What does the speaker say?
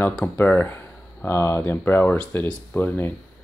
Now compare the ampere hours that is putting in.